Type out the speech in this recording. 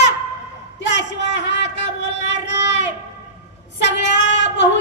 त्याशिवाय हा आता बोलणार नाही. सगळ्या बहु.